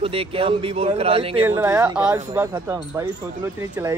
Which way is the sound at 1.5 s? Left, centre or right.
Centre.